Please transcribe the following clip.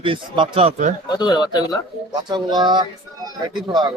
Piece বাচ্চা আছে। কত করে বাচ্চাগুলা? বাচ্চাগুলা 300 টাকা।